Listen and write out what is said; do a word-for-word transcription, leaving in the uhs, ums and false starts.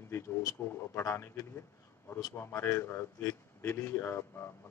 हिंदी जो उसको बढ़ाने के लिए और उसको हमारे डेली।